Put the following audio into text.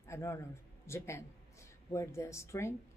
And honor Japan, where the strength.